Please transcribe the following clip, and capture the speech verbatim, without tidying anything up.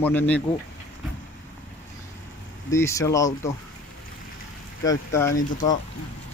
Monen niinku dieselauto käyttää niin tota.